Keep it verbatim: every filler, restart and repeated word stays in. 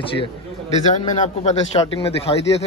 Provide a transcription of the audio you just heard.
चाहिए। डिज़ाइन मैंने आपको पहले स्टार्टिंग में दिखाई दिए थे।